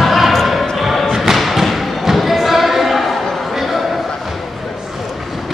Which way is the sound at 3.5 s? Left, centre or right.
Centre.